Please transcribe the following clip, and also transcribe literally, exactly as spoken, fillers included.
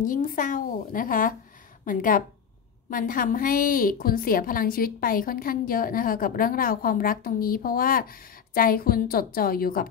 ยิ่งเศร้านะคะ เหมือนกับ มันทำให้คุณเสียพลังชีวิตไปค่อนข้างเยอะนะคะ กับเรื่องราวความรักตรงนี้ เพราะว่าใจคุณจดจ่ออยู่กับ